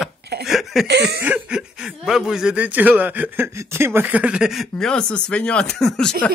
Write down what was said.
Бабуся, ти чула? Тіма каже, м'ясо свинятину.